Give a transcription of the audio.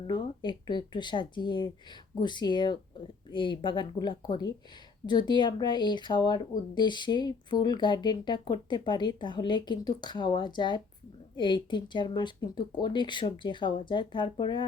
একটু একটু সাজিয়ে গুছিয়ে এই বাগানগুলো করি। যদি আমরা এই খাওয়ার উদ্দেশ্যেই ফুল গার্ডেনটা করতে পারি, তাহলে কিন্তু খাওয়া যায়। এই 3-4 মাস কিন্তু অনেক সবজি খাওয়া যায়। তারপরে।